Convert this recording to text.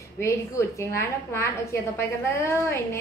Very good ເກັ່ງຫຼາຍລູກຫຼານ. ໂອເຄ ຕໍ່ໄປກັນເລີຍ.